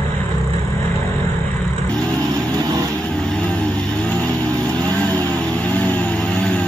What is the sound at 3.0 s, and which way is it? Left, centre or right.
Vehicle, centre.